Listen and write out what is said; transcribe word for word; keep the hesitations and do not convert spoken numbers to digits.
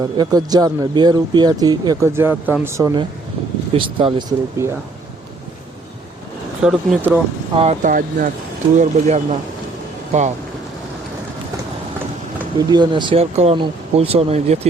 એક હજાર ને બે રૂપિયાથી એક હજાર ત્રણસો ને પિસ્તાલીસ રૂપિયા. ખેડૂત મિત્રો, આ હતા આજના તુવેર બજારના ભાવ. વિડીયોને શેર કરવાનું ભૂલશો નહીં, જેથી.